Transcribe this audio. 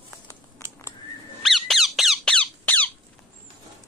(no speech)